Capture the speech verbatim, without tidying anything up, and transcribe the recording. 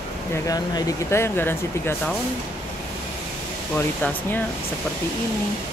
Ya kan, H I D kita yang garansi tiga tahun kualitasnya seperti ini.